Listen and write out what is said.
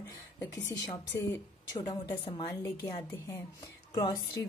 किसी शॉप से छोटा मोटा सामान लेके आते हैं, ग्रॉसरी।